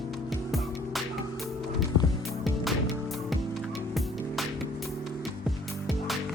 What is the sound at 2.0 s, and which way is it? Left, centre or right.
Music, left.